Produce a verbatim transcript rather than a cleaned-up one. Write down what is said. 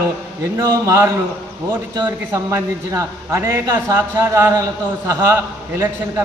ఎన్నో మార్లు ఓటు చోరికి సంబంధించిన అనేక సాక్ష్యాధారాలతో సహా ఎలక్షన్.